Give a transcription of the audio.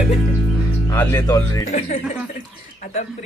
आलेत ऑलरेडी. आता.